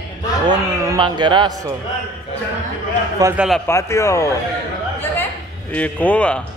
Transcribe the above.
Un manguerazo. Falta la patio y Cuba.